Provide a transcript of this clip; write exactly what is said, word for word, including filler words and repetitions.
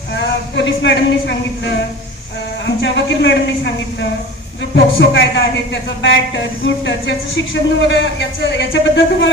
अ, police मॅडमनी सांगितलं, अ, आमच्या वकील मॅडमनी सांगितलं, जो पोक्सो कायदा आहे, त्याचं bad touch, good touch, याचं शिक्षण तुम्हाला, याचं याच्याबद्दल तुम्हाला.